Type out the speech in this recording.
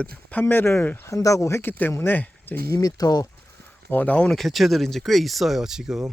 판매를 한다고 했기 때문에 이제 2m 나오는 개체들이 이제 꽤 있어요, 지금.